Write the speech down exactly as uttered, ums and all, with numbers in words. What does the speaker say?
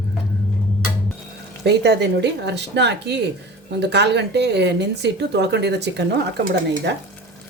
ಬೇಯ್ತಾ ಇದೆ ನೋಡಿ. ಅರಿಶಿನ ಹಾಕಿ ಒಂದು ಕಾಲು ಗಂಟೆ ನೆನೆಸಿಟ್ಟು ತೊಳ್ಕೊಂಡಿರೋ ಚಿಕನ್ನು ಹಾಕೊಂಬಿಡೋಣ ಈಗ.